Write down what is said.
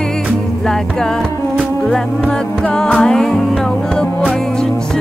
Like a glamour girl, I know what to do.